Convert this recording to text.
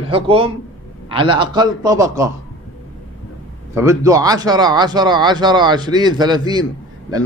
الحكم على أقل طبقة، فبده 10 10 10 20 30، لأنه.